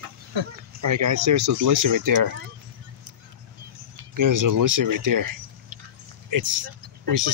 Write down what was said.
Alright guys, there's a lizard right there. There's a lizard right there. It's